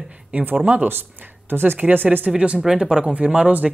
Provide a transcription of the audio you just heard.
informados. Entonces quería hacer este video simplemente para confirmaros de